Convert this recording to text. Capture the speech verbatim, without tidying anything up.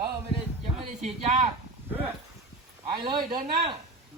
ออไม่ได้ยังไม่ได้ฉีดยา ไปเลยเดินหน้า